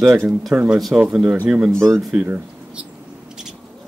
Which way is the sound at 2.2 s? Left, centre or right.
Right.